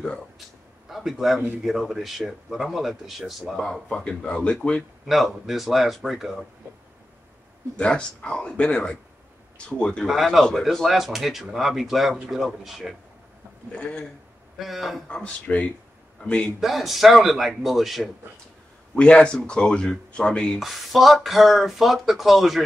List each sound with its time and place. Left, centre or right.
0.8 s speech: centre
5.0 s speech: centre
7.7 s speech: centre
10.0 s speech: centre
13.7 s speech: centre
14.6 s speech: centre
15.1 s speech: left
16.5 s speech: centre
18.9 s speech: centre
20.5 s speech: centre